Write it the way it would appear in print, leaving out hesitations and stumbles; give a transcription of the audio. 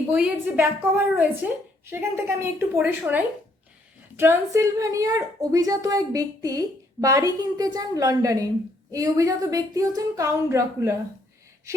বইয়ের যে back cover রয়েছে সেখান থেকে আমি একটু পড়ে শোনাই। ট্রান্সিলভানিয়ার অভিজাত এক ব্যক্তি বাড়ি কিনতে চান লন্ডনে। এই অভিজাত ব্যক্তি হচ্ছেন কাউন্ট ড্রাকুলা।